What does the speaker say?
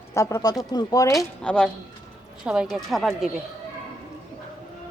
তারপর কতক্ষণ পরে আবার সবাইকে খাবার দিবে।